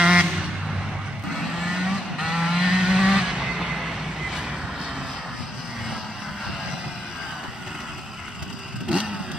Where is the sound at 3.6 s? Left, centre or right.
Centre.